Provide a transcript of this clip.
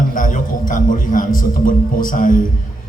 นายกองค์การบริหารส่วนตำบลโพไซ